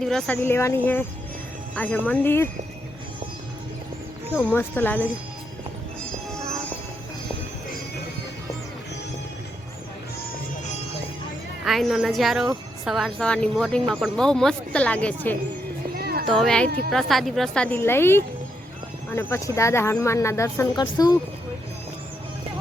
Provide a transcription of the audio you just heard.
પ્રસાદી લેવાની છે. આ છે મંદિર, કેવું મસ્ત લાગે છે. અહીંનો નજારો સવાર સવારની મોર્નિંગમાં પણ બહુ મસ્ત લાગે છે. તો હવે અહીંથી પ્રસાદી પ્રસાદી લઈ અને પછી દાદા હનુમાનના દર્શન કરશું.